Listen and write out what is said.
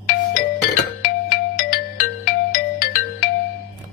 (no speech)